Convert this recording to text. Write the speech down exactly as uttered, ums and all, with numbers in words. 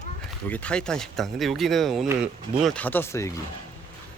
여기 타이탄 식당. 근데 여기는 오늘 문을 닫았어, 여기.